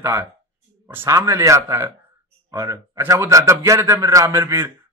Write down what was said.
है और सामने ले आता है। और अच्छा वो दब गया लेते मेरे पीर।